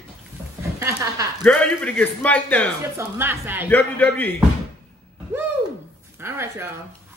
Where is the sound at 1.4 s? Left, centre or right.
Centre.